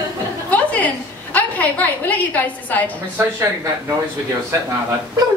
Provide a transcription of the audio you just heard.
Boddin. Okay, right, we'll let you guys decide. I'm associating that noise with your set now. That.